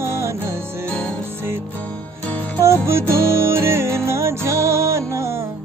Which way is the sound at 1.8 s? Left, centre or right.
Left.